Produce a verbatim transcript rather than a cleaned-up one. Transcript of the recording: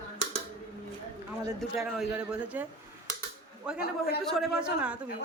আমাদের দুটো এখন ওই ঘরে বসেছে। ওইখানে একটু সরে বসো না তুমি।